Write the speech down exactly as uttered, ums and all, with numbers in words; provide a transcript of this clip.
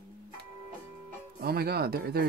Oh my god, there, there.